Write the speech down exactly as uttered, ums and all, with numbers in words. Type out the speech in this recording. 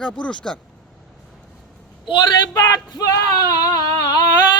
পুরস্কার। ওরে বাটপা।